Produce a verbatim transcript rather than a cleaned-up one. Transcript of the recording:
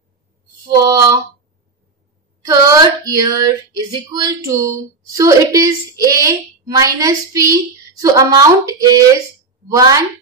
for third year is equal to, so it is A minus P. So amount is one.